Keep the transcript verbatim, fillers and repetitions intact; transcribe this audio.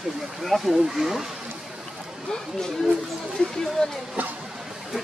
Krasno.